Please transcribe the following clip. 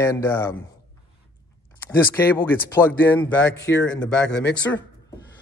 And this cable gets plugged in back here in the back of the mixer.